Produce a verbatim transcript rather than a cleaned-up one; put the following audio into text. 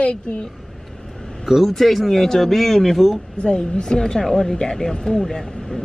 Cause who texting you ain't your business, fool. Zay, you see I'm trying to order the goddamn food out.